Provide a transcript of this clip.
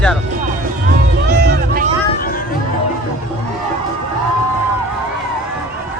ચાલો.